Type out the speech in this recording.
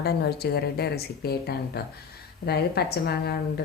ഒഴിച്ചുകറിയുടെ recipe ആയിട്ടാണ് കേട്ടോ. അതായത് പച്ചമാങ്ങ കൊണ്ട്.